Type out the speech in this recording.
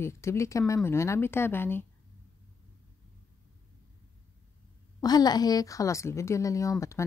ويكتب لي كمان من وين عم بيتابعني. وهلأ هيك خلص الفيديو لليوم، بتمنى.